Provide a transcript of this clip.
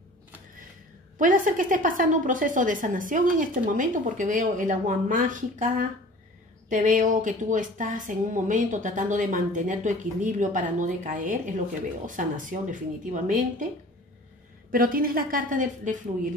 Puede ser que estés pasando un proceso de sanación en este momento porque veo el agua mágica. Te veo que tú estás en un momento tratando de mantener tu equilibrio para no decaer. Es lo que veo, sanación definitivamente. Pero tienes la carta de fluir.